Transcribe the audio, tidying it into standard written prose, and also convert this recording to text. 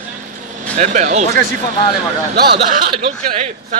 E beh, oh. Ma che si fa male magari. No, dai, non credo.